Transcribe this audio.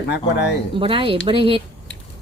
หนักบ่ได้ บ่ได้ บ่ได้เฮ็ด